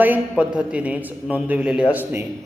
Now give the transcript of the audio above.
पद्धतीनेच नोंदविलेले असणे.